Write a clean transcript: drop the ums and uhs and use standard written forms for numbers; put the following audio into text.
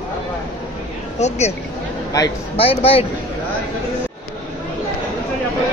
Okay. Bite. Bite bite.